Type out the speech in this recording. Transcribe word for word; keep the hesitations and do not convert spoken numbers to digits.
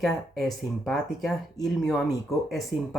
È simpatica, il mio amico è simpatico.